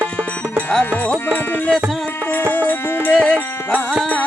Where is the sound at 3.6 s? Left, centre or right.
Left.